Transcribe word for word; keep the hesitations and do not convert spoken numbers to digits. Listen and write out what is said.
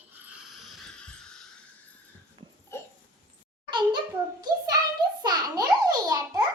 എന്റെ പൊക്കി സാങ്കി ചാനൽ ചെയ്യാട്ടോ.